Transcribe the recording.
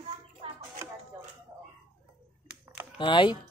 Nay?